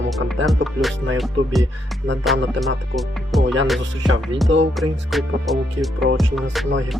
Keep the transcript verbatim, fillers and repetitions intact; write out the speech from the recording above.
Контенту, плюс на Ютубі на дану тематику, ну, я не зустрічав відео українською про павуків, про членистоногих.